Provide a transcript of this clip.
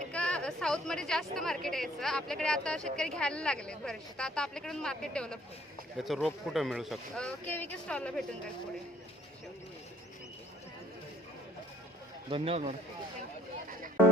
का साऊथमध्ये जास्त मार्केट यायचं, आपल्याकडे आता शेतकरी घ्यायला लागले बरेचसे, तर आता आपल्याकडून मार्केट डेव्हलप होईल. याचं रोप कुठं मिळू शकतं? KVK स्टॉलला भेटून जाईल पुढे. धन्यवाद मॅडम.